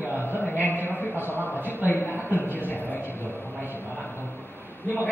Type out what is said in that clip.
Rất là nhanh trên Office 365 mà trước đây đã từng chia sẻ với anh chị rồi, hôm nay chỉ nói lại thôi. Nhưng mà cái